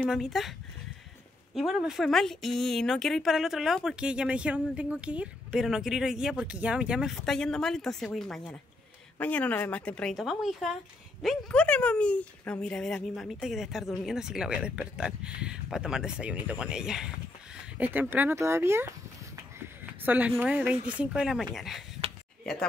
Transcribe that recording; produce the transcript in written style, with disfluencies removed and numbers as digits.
Mi mamita. Y bueno, me fue mal y no quiero ir para el otro lado porque ya me dijeron dónde tengo que ir, pero no quiero ir hoy día porque ya me está yendo mal, entonces voy a ir mañana. Mañana una vez más tempranito. Vamos, hija. Ven, corre, mami. Vamos a ir a ver a mi mamita que debe estar durmiendo, así que la voy a despertar para tomar desayunito con ella. Es temprano todavía. Son las 9:25 de la mañana. Ya estamos.